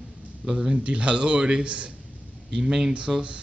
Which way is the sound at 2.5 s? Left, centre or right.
Centre.